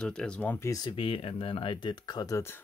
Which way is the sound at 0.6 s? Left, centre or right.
Left.